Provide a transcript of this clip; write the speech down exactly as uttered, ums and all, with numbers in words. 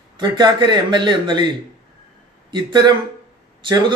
Thrikkakara M L A എന്ന നിലയിൽ ഇത്തരം ചെറുതും.